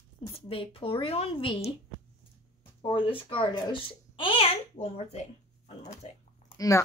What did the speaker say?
This Vaporeon V or this Gyarados. And one more thing. One more thing. No.